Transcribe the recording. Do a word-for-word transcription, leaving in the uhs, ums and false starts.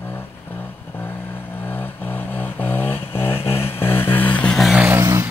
(no speech)